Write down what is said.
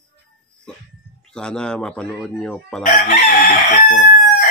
Sana mapanood nyo palagi ang video ko.